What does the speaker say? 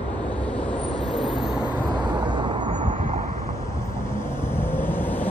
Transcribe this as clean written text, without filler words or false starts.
(no speech)